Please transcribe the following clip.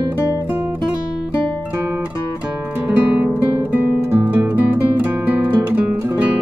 (no speech)